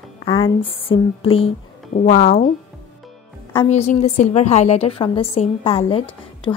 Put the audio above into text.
and simply wow. I'm using the silver highlighter from the same palette to